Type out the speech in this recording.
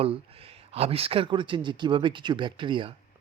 আবিষ্কার করেছেন যে কিভাবে কিছু ব্যাকটেরিয়া।